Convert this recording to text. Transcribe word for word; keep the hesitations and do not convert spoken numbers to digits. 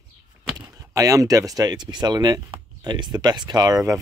I am devastated to be selling it. It's the best car I've ever